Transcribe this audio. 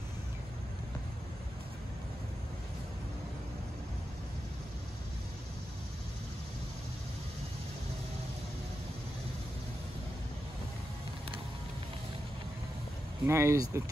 And that is the